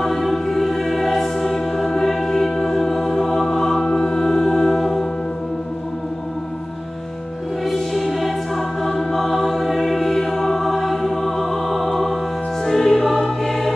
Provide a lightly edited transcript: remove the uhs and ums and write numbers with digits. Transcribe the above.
그들의 슬픔을 기쁨으로 바꾸고 근심에 찼던 마음을 위로하여 즐겁게.